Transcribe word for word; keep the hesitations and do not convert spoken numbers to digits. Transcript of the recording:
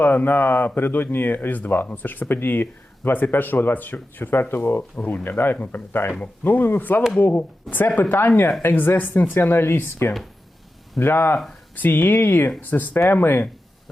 Напередодні Різдва. Ну, це ж все події двадцять першого — двадцять четвертого грудня, да, як ми пам'ятаємо. Ну, слава Богу. Це питання екзистенціоналістське для всієї системи.